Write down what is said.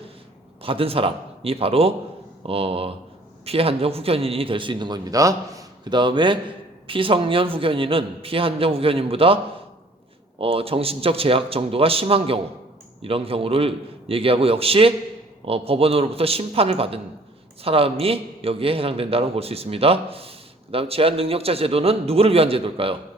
받은 사람이 바로 피한정 후견인이 될 수 있는 겁니다. 그 다음에 피성년 후견인은 피한정 후견인보다 정신적 제약 정도가 심한 경우, 이런 경우를 얘기하고 역시 법원으로부터 심판을 받은 사람이 여기에 해당된다고 볼 수 있습니다. 그 다음 제한 능력자 제도는 누구를 위한 제도일까요?